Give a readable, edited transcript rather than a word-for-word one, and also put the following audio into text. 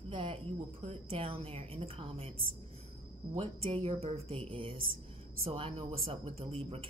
That you will put down there in the comments what day your birthday is, so I know what's up with the Libra.